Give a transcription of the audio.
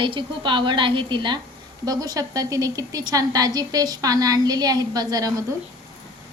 खूप आवड आहे तिला. बघू शकता, तिने किती छान ताजी फ्रेश पानं आणलेली आहेत बाजारामधून.